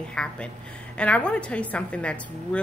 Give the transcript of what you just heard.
Happen. And I want to tell you something that's really